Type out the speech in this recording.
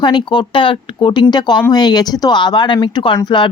কোটিংটা কম হয়ে গেছে, তো আবার আমি একটু কর্নফ্লাওয়ার।